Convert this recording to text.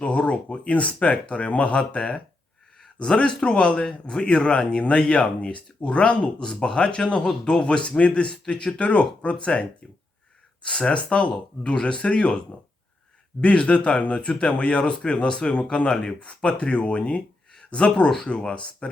Року інспектори МАГАТЕ зареєстрували в Ірані наявність урану, збагаченого до 84%. Все стало дуже серйозно. Більш детально цю тему я розкрив на своєму каналі в Патреоні. Запрошую вас.